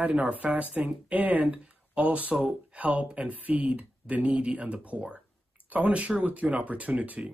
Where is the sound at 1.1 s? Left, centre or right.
Right.